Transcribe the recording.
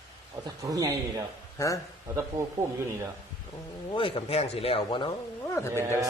เอาแต่ปูใหญ่นี่แหล้ว ฮะ เอาแต่ปูพุ่มอยู่นี่แหล้ว โอ้ย กำแพงสิแล้วบ่เนาะ ถ้าเป็นจัง